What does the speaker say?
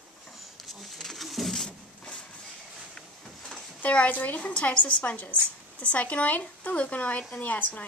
There are three different types of sponges: the syconoid, the leuconoid, and the asconoid.